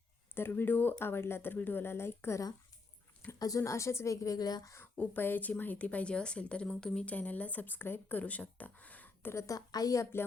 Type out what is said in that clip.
तर व्हिडिओ आवडला तर व्हिडिओला लाईक करा. अजून अशाच वेगवेगळ्या उपायाची माहिती पाहिजे असेल तर मग तुम्ही चॅनलला सबस्क्राईब करू शकता. तर आता आई आपल्या.